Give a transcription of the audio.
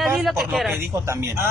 Di lo que quieras. Por lo que dijo también.